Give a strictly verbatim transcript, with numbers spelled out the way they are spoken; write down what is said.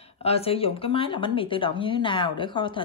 À, sử dụng cái máy làm bánh mì tự động như thế nào để kho thịt.